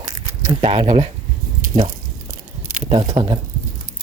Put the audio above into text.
น้ำตาลครับนะ เนาะ ตาซ่อนครับ